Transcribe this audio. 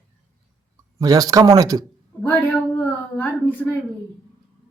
म्हणजे असं का म्हणायचं? वाड्या आर्मीच नाही बाई.